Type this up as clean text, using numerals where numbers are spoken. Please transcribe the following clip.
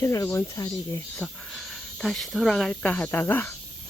정신을 못 차리게 해서 다시 돌아갈까 하다가.